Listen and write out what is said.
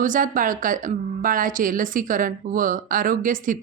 नवजात बाळाचे लसीकरण व आरोग्य स्थिती.